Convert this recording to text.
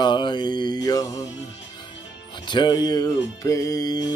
Die young, I tell you, baby.